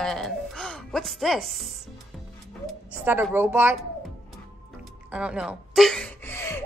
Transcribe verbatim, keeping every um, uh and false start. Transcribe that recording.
What's this? Is that a robot? I don't know.